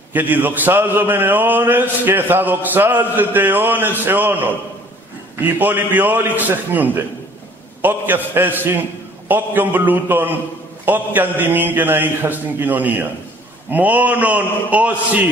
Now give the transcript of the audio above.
Και τη δοξάζομεν αιώνες και θα δοξάζεται αιώνες αιώνων. Οι υπόλοιποι όλοι ξεχνιούνται. Όποια θέση, όποιον πλούτον, όποια τιμή και να είχα στην κοινωνία. Μόνον όσοι